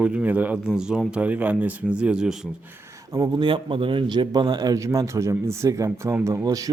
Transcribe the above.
Koyduğum yerlere adınızı, doğum tarihi ve anne isminizi yazıyorsunuz. Ama bunu yapmadan önce bana Ercüment Hocam Instagram kanalından ulaşıyor.